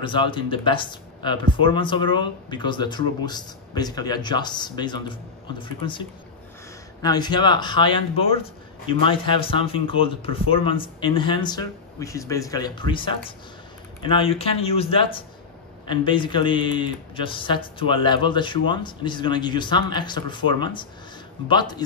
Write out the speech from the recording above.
Result in the best performance overall, because the TurboBoost basically adjusts based on the frequency. Now, if you have a high-end board, you might have something called performance enhancer, which is basically a preset. And now you can use that and basically just set to a level that you want. And this is going to give you some extra performance, but